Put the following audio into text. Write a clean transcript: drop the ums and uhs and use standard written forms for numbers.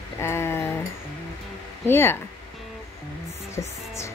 Yeah, it's just.